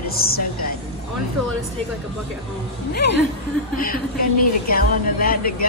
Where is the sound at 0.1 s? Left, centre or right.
Left.